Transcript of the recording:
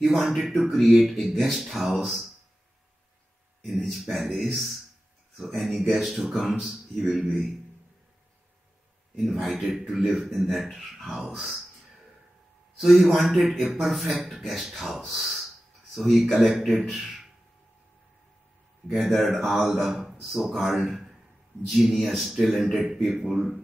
He wanted to create a guest house in his palace. So any guest who comes, he will be invited to live in that house. So he wanted a perfect guest house. So he gathered all the so-called genius, talented people.